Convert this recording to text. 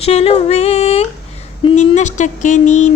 ಚೆಲುವೆ ನಿನ್ನಷ್ಟಕ್ಕೆ ನೀನು.